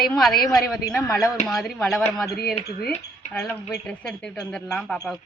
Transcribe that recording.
டைமும் அதே மாதிரி பார்த்தீங்கன்னா மழை ஒரு மாதிரி மழை வர மாதிரியே இருக்குது. அதனால நம்ம போய் ட்ரெஸ் எடுத்துக்கிட்டு வந்துடலாம் பாப்பாவுக்கு.